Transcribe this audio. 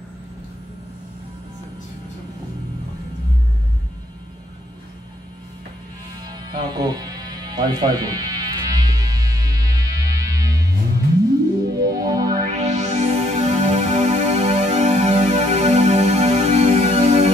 다음 곡 My Fireball.